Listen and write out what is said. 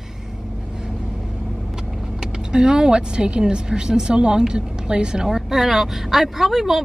I don't know what's taking this person so long to place an order. I don't know. I probably won't.